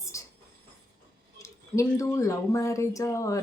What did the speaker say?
ನಿಮ್ಮದು ಲವ್ ಮ್ಯಾರೇಜಾ?